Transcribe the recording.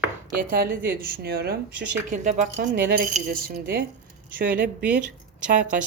Yeterli diye düşünüyorum. Şu şekilde bakın neler ekleyeceğiz şimdi. Şöyle bir çay kaşığı.